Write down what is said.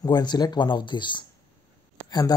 Go and select one of these. And the